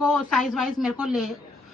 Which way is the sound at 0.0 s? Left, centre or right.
Centre.